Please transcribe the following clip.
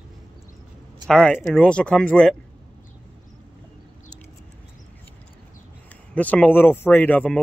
All right, and it also comes with this. I'm a little afraid of. I'm a